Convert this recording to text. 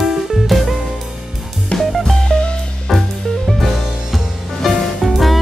(no speech)